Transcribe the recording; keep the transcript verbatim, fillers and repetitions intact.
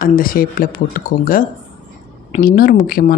அந்த ஷேப்பில் போட்டுக்கோங்க. இன்னொரு முக்கியமான.